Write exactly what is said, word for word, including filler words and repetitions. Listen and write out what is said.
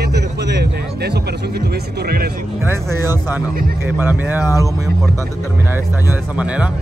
Después de, de, de esa operación que tuviste y tu regreso? Gracias a Dios sano, que para mí era algo muy importante terminar este año de esa manera.